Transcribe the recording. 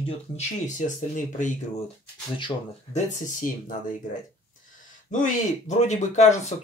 Идет к ничьей, все остальные проигрывают за черных. dc7 надо играть. Ну и вроде бы кажется,